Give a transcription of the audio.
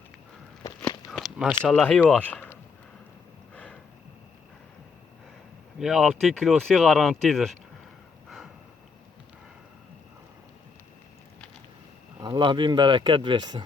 Maşallahı var. Bir 6 kilosu garantidir. Allah bin bereket versin.